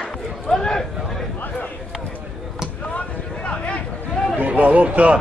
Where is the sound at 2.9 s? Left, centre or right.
Left.